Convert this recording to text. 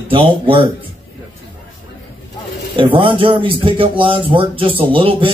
Don't work. If Ron Jeremy's pickup lines work just a little bit,